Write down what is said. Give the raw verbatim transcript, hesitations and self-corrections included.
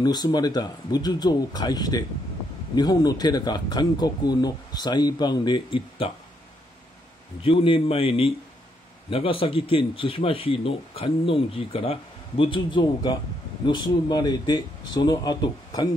盗まれた仏像を返して、日本の寺が韓国の裁判で言った。じゅうねんまえに長崎県対馬市の観音寺から仏像が盗まれて、その後韓